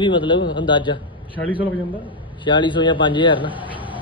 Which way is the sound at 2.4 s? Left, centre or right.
Left.